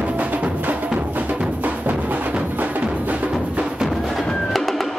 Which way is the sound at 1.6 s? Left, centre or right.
Right.